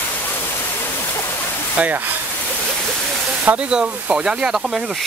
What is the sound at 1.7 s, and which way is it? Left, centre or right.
Speech, right.